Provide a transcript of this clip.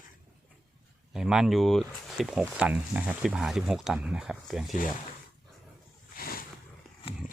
ได้มันอยู่16 ตันนะครับ15 16 ตันนะครับแปลงที่แล้ว